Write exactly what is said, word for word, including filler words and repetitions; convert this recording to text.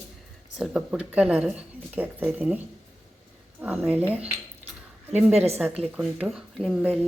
ಸ್ವಲ್ಪ food colour ಇದಕ್ಕೆ ಹಾಕ್ತಾಯಿದ್ದೀನಿ. ಆಮೇಲೆ ಲಿಂಬೆ ರಸ ಹಾಕ್ಲಿಕ್ಕುಂಟು. ಲಿಂಬೆ.